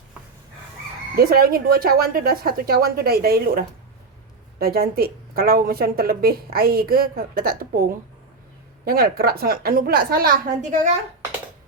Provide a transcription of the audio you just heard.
Dia selalunya dua cawan tu dah, satu cawan tu dah elok dah. Dah cantik. Kalau macam terlebih air ke, letak tepung. Jangan kerap sangat anu pula salah nanti sekarang.